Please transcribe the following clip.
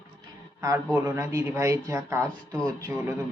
আর বলো না দিদিভাইয়ের যা কাজ তো চলো।